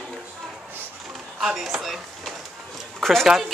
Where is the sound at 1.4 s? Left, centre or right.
Centre.